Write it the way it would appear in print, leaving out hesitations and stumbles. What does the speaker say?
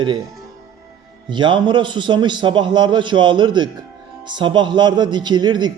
Yağmura susamış sabahlarda çoğalırdık. Sabahlarda dikilirdik.